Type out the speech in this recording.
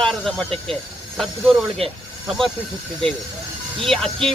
ಮಠಕ್ಕೆ ಸದ್ಗುರುಗಳಿಗೆ ಸಮರ್ಪಿಸುತ್ತಿದ್ದೇವೆ. ಈ ಅಕ್ಕಿ.